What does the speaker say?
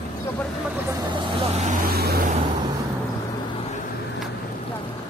Yo por eso me acuerdo de Barcelona.